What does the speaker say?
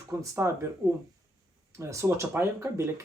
В концтабір у село Чапаєвка біля.